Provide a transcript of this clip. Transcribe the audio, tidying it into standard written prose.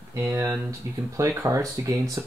And you can play cards to gain